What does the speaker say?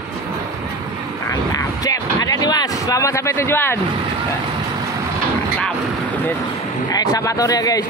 Mantap, sip, ada nih Mas. Selamat sampai tujuan. Mantap. Ini ekskavatornya guys.